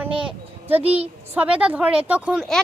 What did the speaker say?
মানে যদি সবেদা ধরে তখন।